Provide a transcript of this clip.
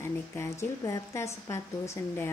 Aneka jilbab, tas, sepatu, sendal.